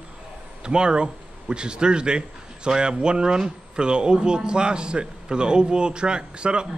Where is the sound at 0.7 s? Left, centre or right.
Right.